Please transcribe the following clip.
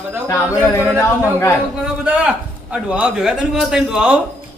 બધા ટાબરિયા લઈને જાઓ મંગાય. કરો બધા. આ ડોહાઓ ભેગા થઈને કરો, તઈને ડોહાઓ.